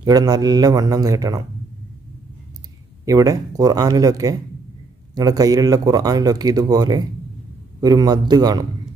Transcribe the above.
ഇവിടെ നല്ല വണ്ണം നീട്ടണം. ഇവിടെ ഖുർആനിലൊക്കെ, നിങ്ങളുടെ കയ്യിലുള്ള ഖുർആനിലൊക്കെ ഇതുപോലെ ഒരു മദ് കാണും.